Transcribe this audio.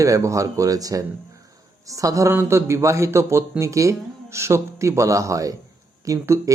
ব্যবহার করেছেন। সাধারণত বিবাহিত পত্নীকে শক্তি বলা হয়, কিন্তু।